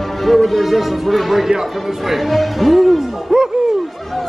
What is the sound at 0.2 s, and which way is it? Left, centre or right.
Speech, centre.